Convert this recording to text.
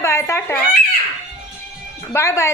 Bye, tata, bye bye.